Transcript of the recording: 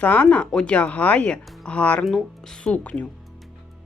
Оксана одягає гарну сукню.